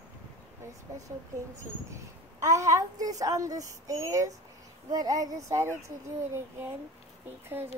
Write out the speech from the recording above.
My special painting. I have this on the stairs, but I decided to do it again because